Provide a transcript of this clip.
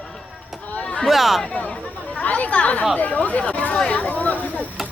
뭐야?